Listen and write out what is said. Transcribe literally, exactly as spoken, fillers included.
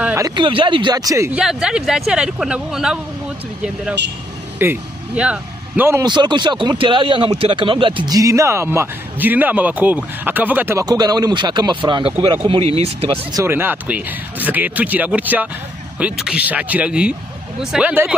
Ariko ibyo byari ibya kera. Ya, byari ibya kera, ariko nabo nabo ubu ngubu tubigenderaho. Eh. Ya. None umusore ko ushaka kumutera hariya, nkamutera akamaro, ati: "Gira inama, gira inama abakobwa," akavuga ati: "Abakobwa nabo nimushaka amafaranga, kubera ko muri iyi minsi tubasore natwe dusigaye tugira gutya tukishakira i- Gusa wenda ariko.